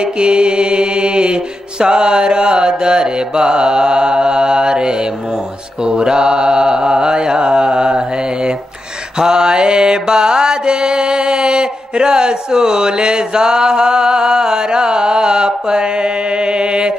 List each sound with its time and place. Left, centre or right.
0.0 s mantra: right
9.2 s mantra: right